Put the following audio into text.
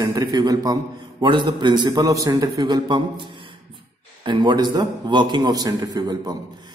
Centrifugal pump, what is the principle of centrifugal pump, and what is the working of centrifugal pump.